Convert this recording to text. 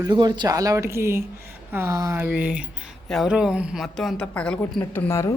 గుళ్ళు కూడా చాలా వాటికి అవి ఎవరో మొత్తం అంతా పగలగొట్టినట్టున్నారు.